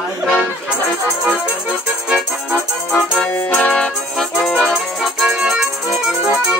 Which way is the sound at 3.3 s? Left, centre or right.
Left.